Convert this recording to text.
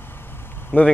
Moving